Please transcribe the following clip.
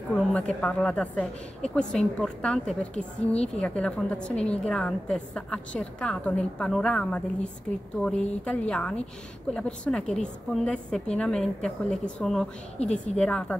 Curriculum che parla da sé, e questo è importante perché significa che la Fondazione Migrantes ha cercato nel panorama degli scrittori italiani quella persona che rispondesse pienamente a quelle che sono i desiderata.